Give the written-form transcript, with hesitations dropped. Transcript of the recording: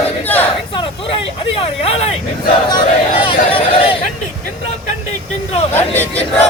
மின்சாரத்துறை அதிகாரிகளை கண்டிக்கின்றோம், கண்டிக்கின்றோம்.